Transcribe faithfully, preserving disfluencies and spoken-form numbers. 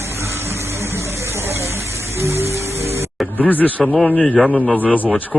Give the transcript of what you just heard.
Так, друзі, шановні, я не на зв'язочку.